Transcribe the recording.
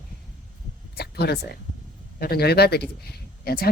쫙 벌어져요. 이런 열과들이.